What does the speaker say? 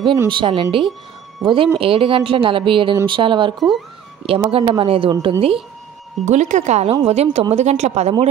20 నిమిషాలండి ఉదయం 7 గంటల 47 నిమిషాల వరకు యమగండం అనేది ఉంటుంది. గుళిక కాలం ఉదయం 9 గంటల 13.